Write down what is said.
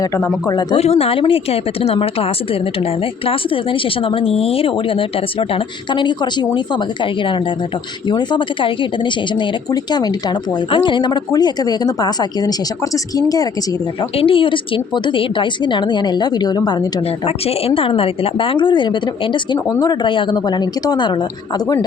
കേട്ടോ നമുക്കുള്ളത്. ഒരു 4 മണിയൊക്കെ ആയപ്പോഴത്തേനും നമ്മുടെ ക്ലാസ് തീർന്നിട്ടുണ്ടായിരുന്നേ. ക്ലാസ് തീർന്നതിന് ശേഷം നമ്മൾ നേരെ ഓടി വന്നത് ടെറസിലോട്ടാണ്. കാരണം എനിക്ക് കുറച്ച് യൂണിഫോം ഒക്കെ കഴുകിയിടാനുണ്ടായിരുന്നു കേട്ടോ. യൂണിഫോം ഒക്കെ കഴുകിയിട്ടതിന് ശേഷം നേരെ കുളിക്കാൻ വേണ്ടിയിട്ടാണ് പോയത്. അങ്ങനെ നമ്മുടെ കുളിയൊക്കെ വേഗം പാസ്സാക്കിയതിന് ശേഷം കുറച്ച് സ്കിൻ കെയർ ഒക്കെ ചെയ്ത് കേട്ടോ. എന്റെ ഈ ഒരു സ്കിൻ പൊതുവേ ഡ്രൈ സ്കിൻ ആണെന്ന് ഞാൻ എല്ലാ വീഡിയോയിലും പറഞ്ഞിട്ടുണ്ട് കേട്ടോ. പക്ഷേ എന്താണെന്ന് അറിയത്തില്ല, ബാംഗ്ലൂർ വരുമ്പോഴത്തേനും എന്റെ സ്കിൻ ഒന്നുകൂടെ ഡ്രൈ ആകുന്ന പോലെയാണ് എനിക്ക് തോന്നാറുള്ളത്. അതുകൊണ്ട്